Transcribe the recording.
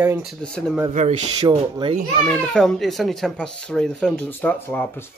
Going to the cinema very shortly. I mean, the film, it's only 3:10. The film doesn't start till 4:30.